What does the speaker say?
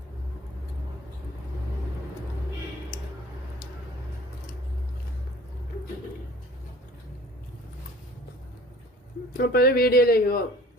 അപ്പോൾ വീഡിയോയിലേക്ക് പോകാം.